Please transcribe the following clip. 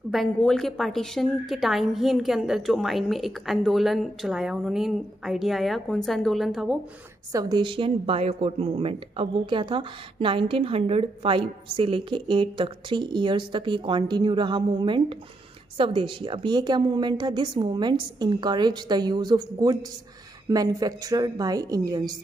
बंगाल के पार्टीशन के टाइम ही इनके अंदर जो माइंड में एक आंदोलन चलाया उन्होंने, आइडिया आया, कौन सा आंदोलन था वो? स्वदेशी and boycott movement. अब वो क्या था, 1905 से लेके 8 तक, 3 इयर्स तक ये कंटिन्यू रहा मूवमेंट स्वदेशी। अब ये क्या मूवमेंट था? This movements encourage the use of goods manufactured by Indians.